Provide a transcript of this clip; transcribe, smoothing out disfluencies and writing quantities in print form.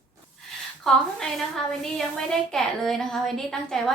ของข้างในนะคะเวนดี้ยังไม่ได้แกะเลยนะคะเวนดี้ตั้งใจว่า